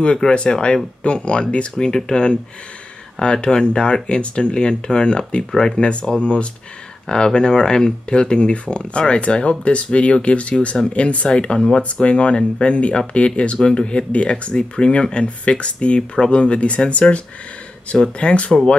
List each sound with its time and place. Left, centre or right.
0.3 s speech: left
1.8 s speech: centre
11.8 s speech: left
18.2 s speech: left